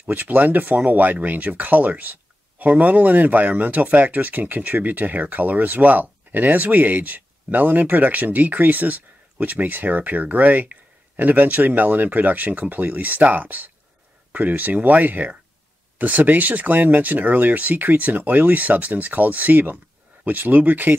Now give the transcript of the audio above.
which blend to form a wide range of colors. Hormonal and environmental factors can contribute to hair color as well. And as we age, melanin production decreases, which makes hair appear gray, and eventually melanin production completely stops, producing white hair. The sebaceous gland mentioned earlier secretes an oily substance called sebum, which lubricates